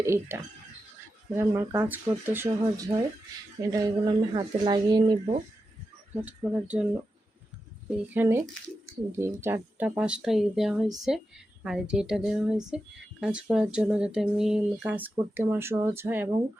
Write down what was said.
এটা আমার কাজ করতে সহজ হয়। এগুলো আমি হাতে লাগিয়ে নিব কাজ করার জন্য। এইখানে যে চারটা পাঁচটা দেওয়া হয়েছে, আর যেটা দেওয়া হয়েছে কাজ করার জন্য, যাতে আমি কাজ করতে আমার সহজ হয় এবং।